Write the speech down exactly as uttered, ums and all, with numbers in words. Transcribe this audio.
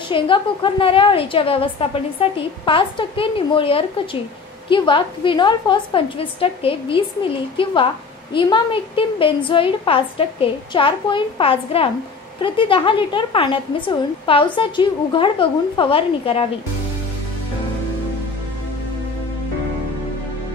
शेंगा पोखरणाऱ्या अळीच्या व्यवस्थापनासाठी पाच टक्के निमोळी अर्कची किंवा क्विनॉलफॉस पंचवीस टक्के वीस मिली किंवा इमामेक्टिन बेन्झॉइड पाच टक्के चार पॉईंट पाच ग्रॅम प्रति दहा लिटर पाण्यात मिसळून पावसाची उघाड बघून फवारणी करावी.